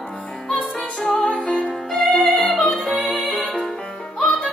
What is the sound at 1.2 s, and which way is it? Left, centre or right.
Music, left.